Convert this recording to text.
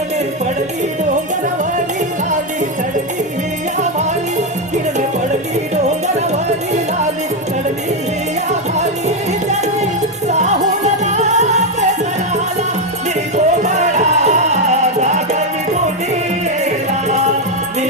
पडली डोंगरावरी लाली चढली ही आभाळी, किरण पडली डोंगरावरी लाली चढली ही आभाळी, त्याची चाहूल लागे सडाला. मी कोंबडा जागवी कोणी येला. मी.